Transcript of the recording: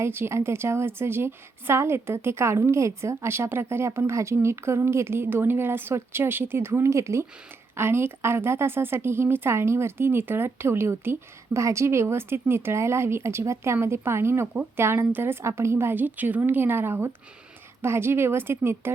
आणि त्याच्यावरचं जे साल येतं ते काढून घ्यायचं. अशा प्रकारे आपण भाजी नीट करून घेतली. 2 वेळा स्वच्छ अशी ती धुवून घेतली आणि एक अर्धा तासासाठी ही मी चाळणीवरती नितळत ठेवली होती. भाजी व्यवस्थित नितळायला हवी, अजिबात त्यामध्ये पाणी नको. त्यानंतरच आपण ही भाजी चिरून घेणार आहोत. भाजी व्यवस्थित नितळ.